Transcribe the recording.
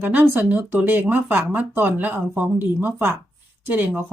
ก็นำเสนอตัวเลขมาฝากมาต้อน แล้วเอาของดีมาฝาก เจ๊แดงเอา